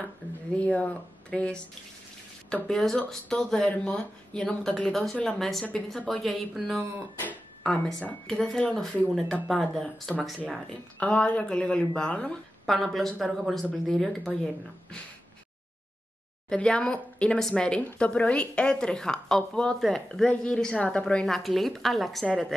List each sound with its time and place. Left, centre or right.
0.6 s speech: centre
7.6 s speech: centre
11.0 s speech: centre
12.6 s speech: centre
16.4 s speech: centre
21.4 s speech: centre